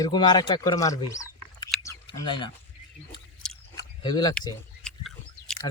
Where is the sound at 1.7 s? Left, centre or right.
Centre.